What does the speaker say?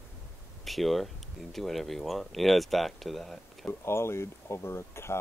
Pure. You can do whatever you want. You know, it's back to that. Ollied over a cow.